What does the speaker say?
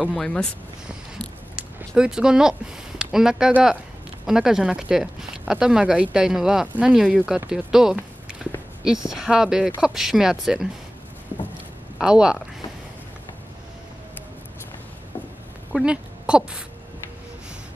思います。ドイツ語のお腹が、お腹じゃなくて頭が痛いのは何を言うかというと、Ich habe Kopfschmerzen. Aua。これね、Kopf。